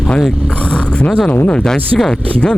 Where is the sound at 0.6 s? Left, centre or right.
Left.